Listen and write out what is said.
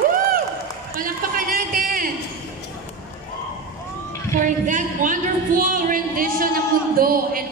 Palakpakan natin for that wonderful rendition ng Mundo and